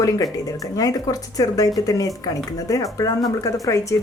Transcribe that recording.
Cut ചെയ്തെടുക്കാം. ഞാൻ ഇത് കുറച്ച് ചെറുതായിട്ട് തന്നെ കാണിക്കുന്നത്. അപ്പോഴാണ് നമ്മൾക്കത് ഫ്രൈ ചെയ്ത്.